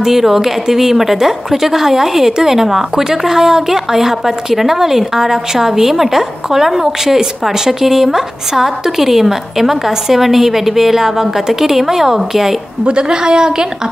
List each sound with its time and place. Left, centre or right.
0.0 s a woman's voice: centre
12.8 s a woman's voice: right